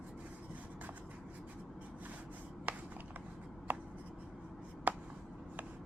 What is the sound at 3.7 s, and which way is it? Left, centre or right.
Writing, right.